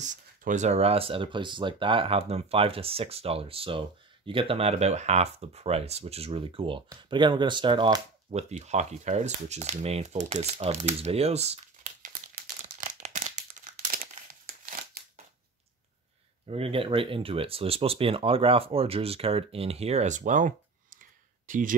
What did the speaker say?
Toys R Us, other places like that have them $5 to $6. So you get them at about half the price, which is really cool. But again, we're going to start off with the hockey cards, which is the main focus of these videos. And we're going to get right into it. So there's supposed to be an autograph or a jersey card in here as well. TJ